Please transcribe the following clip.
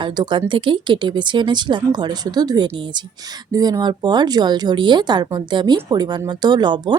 আর দোকান থেকেই কেটে বেছে এনেছিলাম, ঘরে শুধু ধুয়ে নিয়েছি। ধুয়ে নেওয়ার পর জল ঝরিয়ে তার মধ্যে আমি পরিমাণ মতো লবণ।